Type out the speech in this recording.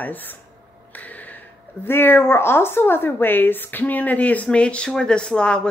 There were also other ways communities made sure this law